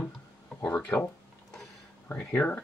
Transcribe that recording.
Overkill right here.